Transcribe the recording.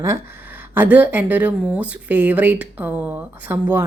അത് എന്റെ ഒരു മോസ്റ്റ് ഫേവറേറ്റ് സംഭവമാണ്.